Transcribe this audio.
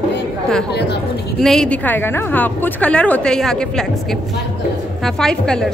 हाँ, नहीं दिखाएगा ना। हाँ, कुछ कलर होते हैं यहाँ के फ्लैग्स के। हाँ, 5 कलर।